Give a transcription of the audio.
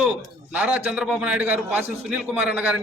నారా చంద్రబాబు నాయుడు గారు, పాశం సునీల్ కుమార్ అన్న గారిని.